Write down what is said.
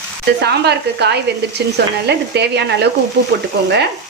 இந்த சாம்பாருக்கு காய் வெந்துருச்சுன்னு சொன்னால இதுக்கு தேவையான அளவுக்கு உப்பு போட்டுக்கோங்க.